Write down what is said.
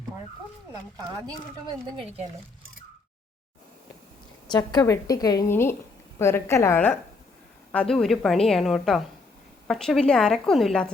കുഴപ്പമൊന്നുമില്ല, നമുക്ക് ആദ്യം കിട്ടുമ്പോൾ എന്തും കഴിക്കാമല്ലോ. ചക്ക വെട്ടിക്കഴിഞ്ഞിനി പെറുക്കലാണ്, അതും ഒരു പണിയാണ് കേട്ടോ. പക്ഷെ വലിയ അരക്കൊന്നുമില്ലാത്ത.